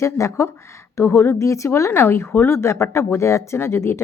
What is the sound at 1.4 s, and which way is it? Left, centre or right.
Speech, left.